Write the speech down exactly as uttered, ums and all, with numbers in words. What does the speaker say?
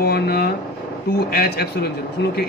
Two h epsilon zero. શું લખીએ?